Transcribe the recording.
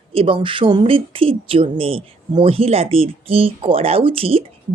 এবং সমৃদ্ধির জন্যে মহিলাদের কি করা উচিত।